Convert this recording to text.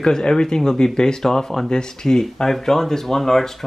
Because everything will be based off on this tee. I've drawn this one large